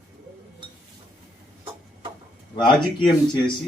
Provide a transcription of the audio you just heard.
రాజకీయం చేసి.